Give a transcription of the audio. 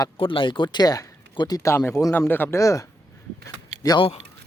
ากกดไลค์กดแชร์กดติดตามให้ผมนำเด้อครับเด้อ เดี๋ยว